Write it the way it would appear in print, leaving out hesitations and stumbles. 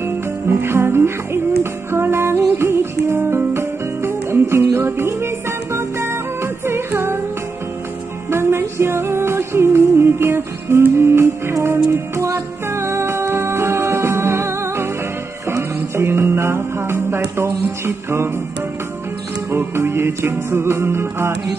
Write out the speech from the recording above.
毋通害阮，予人啼笑。感情路甜蜜散步到最后，望咱小心行，毋通跋倒。感情若芳来当𨑨迌，可贵的青春爱。